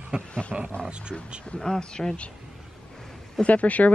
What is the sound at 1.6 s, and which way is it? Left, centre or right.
Speech, centre.